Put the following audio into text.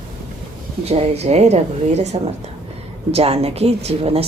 जय जय रघुवीर समर्थ. जानकी जीवन.